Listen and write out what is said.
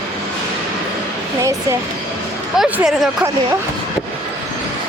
Neyse. Boş verin o konuyu.